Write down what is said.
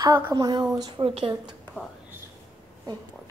How come I always forget to pause?